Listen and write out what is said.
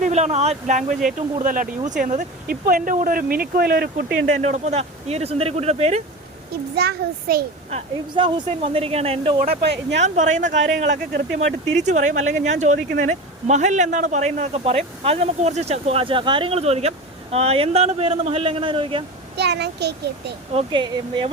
ദ്വീപിലാണ് ആ ലാംഗ്വേജ് ഏറ്റവും കൂടുതലായിട്ട് യൂസ് ചെയ്യുന്നത്. ഇപ്പോൾ എന്റെ കൂടെ ഒരു മിനിക്കോയിലെ ഒരു കുട്ടിയുണ്ട് എന്റെ കൂടെ. ദാ ഈ ഒരു സുന്ദരി കുട്ടിയുടെ പേര് ഇബ്സ ഹുസൈൻ. ഇബ്സ ഹുസൈൻ വന്നിരിക്കുകയാണ് എന്റെ കൂടെ. അപ്പോൾ ഞാൻ പറയുന്ന കാര്യങ്ങളൊക്കെ കൃത്യമായിട്ട് തിരിച്ചു പറയും, അല്ലെങ്കിൽ ഞാൻ ചോദിക്കുന്നതിന് മഹൽ എന്താണ് പറയുന്നതൊക്കെ പറയും. അത് നമുക്ക് കുറച്ച് കാര്യങ്ങൾ ചോദിക്കാം. എന്താണ് പേരെന്ന് മഹൽ എങ്ങനെയാണ് ചോദിക്കാം? ഓക്കെ.